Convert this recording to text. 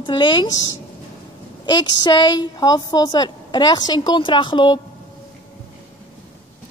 Links. XC, half volte rechts in contragalop.